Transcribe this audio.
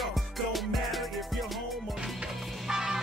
Don't matter if you're home or